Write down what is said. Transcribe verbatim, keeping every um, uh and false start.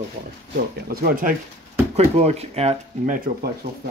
So far. So yeah, let's go ahead and take a quick look at Metroplex.